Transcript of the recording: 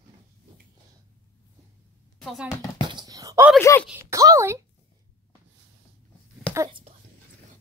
Falls on me. Oh my god, Colin!